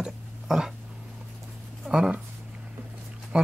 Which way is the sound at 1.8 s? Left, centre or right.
Centre.